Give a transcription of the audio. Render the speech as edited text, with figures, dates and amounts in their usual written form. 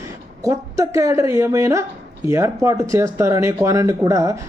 కొత్త కేడర్ ఏమైనా ఏర్పాటు చేస్తారనే కోణాన్ని కూడా.